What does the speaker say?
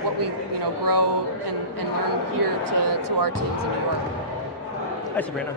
What we grow and learn here to our teams in New York. Hi, Sabreena.